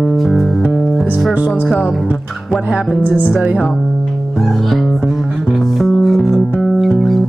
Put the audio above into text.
This first one's called What Happens in Study Hall.